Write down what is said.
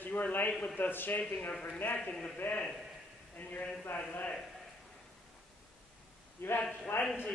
You were late with the shaping of her neck in the bend and your inside leg. You had plenty.